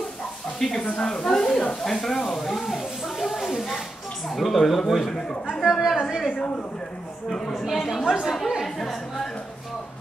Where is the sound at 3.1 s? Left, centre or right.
Centre.